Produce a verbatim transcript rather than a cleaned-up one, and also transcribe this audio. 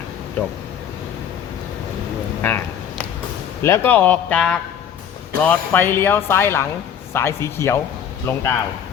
จบ อ่า แล้วก็ออกจาก หลอดไฟเลี้ยวซ้ายหลังสายสีเขียวลงกาว